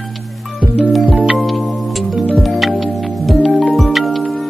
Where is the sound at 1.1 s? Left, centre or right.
Centre.